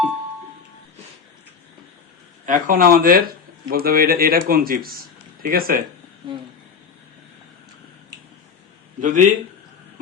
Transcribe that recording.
এখন আমাদের বলতে হবে এটা এটা কোন চিপস, ঠিক আছে? যদি।